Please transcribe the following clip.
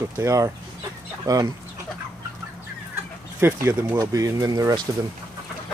What they are. 50 of them will be, and then the rest of them.